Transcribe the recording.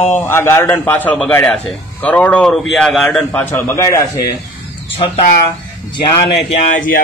આ ગાર્ડન પાછળ બગાડ્યા છે, કરોડો રૂપિયા ગાર્ડન પાછળ બગાડ્યા છે, છતાં જ્યાં ને ત્યાં હજી.